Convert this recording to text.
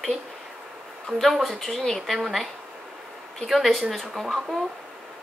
검정고시 출신이기 때문에 비교 내신을 적용하고.